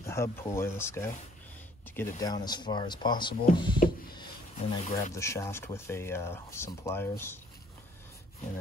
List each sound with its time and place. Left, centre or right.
0.0 s speech: centre
4.1 s a sound: centre
5.1 s speech: centre